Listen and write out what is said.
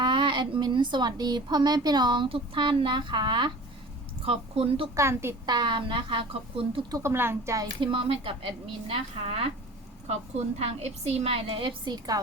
แอดมินสวัสดีพ่อแม่พี่น้องทุกท่านนะคะ ขอบคุณทุกการติดตามนะคะ ขอบคุณทุกๆกำลังใจที่มอบให้กับแอดมินนะคะ ขอบคุณทาง FC ใหม่และ FC เก่า